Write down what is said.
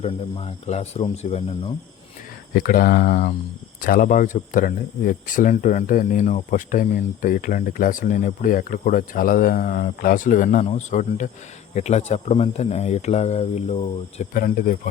మా class rooms ఇవన్నీ ఇక్కడ చాలా బాగా చెప్తారండి. ఎక్సలెంట్. అంటే నేను ఫస్ట్ టైం ఇట్లాంటి క్లాసులు నేను ఎప్పుడు ఎక్కడ కూడా చాలా క్లాసులు విన్నాను. సో అంటే ఇట్లా చెప్పడం అంటే ఇట్లాగా వీళ్ళు చెప్పారంటే ఇది.